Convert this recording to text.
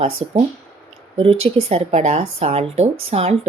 పసుపు, రుచికి సరిపడా సాల్ట్.